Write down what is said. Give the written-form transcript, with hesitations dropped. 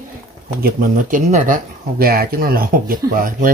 Hột vịt mình nó chín rồi đó, hột gà chứ nó là hột vịt rồi.